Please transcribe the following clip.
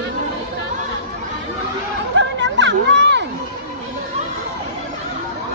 Anh Thư ném thẳng lên.